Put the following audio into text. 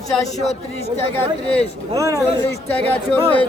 430 টাকা 30, 40 টাকা 40।